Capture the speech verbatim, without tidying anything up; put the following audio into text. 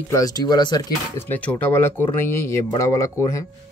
Class D वाला circuit, इसमें छोटा वाला कोर नहीं है, ये बड़ा वाला कोर है।